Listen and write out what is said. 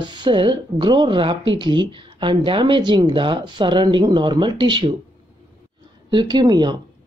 Cell grow rapidly and damaging the surrounding normal tissue. Leukemia.